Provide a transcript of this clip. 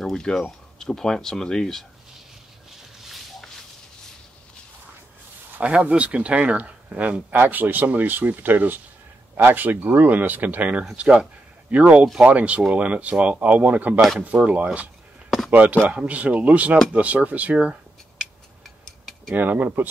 There we go. Let's go plant some of these. I have this container, and actually some of these sweet potatoes actually grew in this container. It's got year-old potting soil in it, so I'll want to come back and fertilize. But I'm just going to loosen up the surface here, and I'm going to put